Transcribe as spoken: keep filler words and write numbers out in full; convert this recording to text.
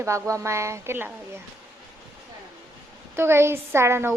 વાગવામાં કેટલા વાગ્યા? તો ગઈ સાડા નવ.